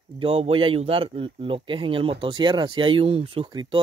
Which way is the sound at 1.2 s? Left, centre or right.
Right.